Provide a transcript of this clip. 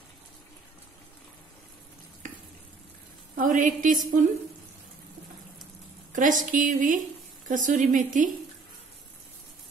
और 1 teaspoon crush की हुई कसूरी मेथी।